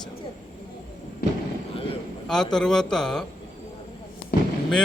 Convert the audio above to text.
ఆ తర్వాత.